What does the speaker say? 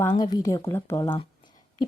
வாங்க வீடியோக்குள்ளே போகலாம்.